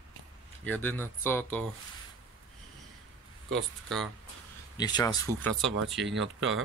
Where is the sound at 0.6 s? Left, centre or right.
Centre.